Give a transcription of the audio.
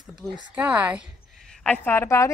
The blue sky, I thought about